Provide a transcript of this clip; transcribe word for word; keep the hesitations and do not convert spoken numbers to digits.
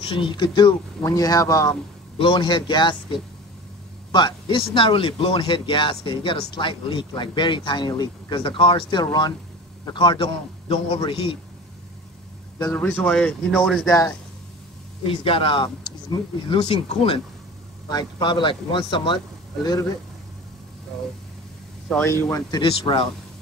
You could do when you have a blown head gasket. But this is not really blown head gasket. You got a slight leak, like very tiny leak, because the car still run, the car don't don't overheat. There's a reason why he noticed that he's got a he's, he's losing coolant, like probably like once a month, a little bit. So, so he went to this route.